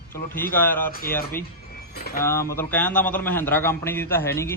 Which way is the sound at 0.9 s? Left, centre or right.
Left.